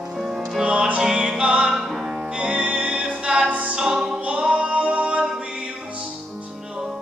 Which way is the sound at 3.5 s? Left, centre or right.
Right.